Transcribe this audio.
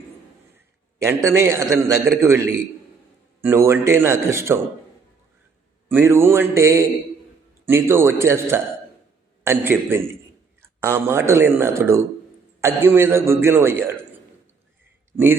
వెంటనే అతని దగ్గరికి వెళ్ళి, నువ్వంటే నాకు ఇష్టం, మీరు అంటే నీతో వచ్చేస్తా అని చెప్పింది. ఆ మాటలు విన్న అతడు అగ్గి మీద గుగ్గిలమయ్యాడు. నీ.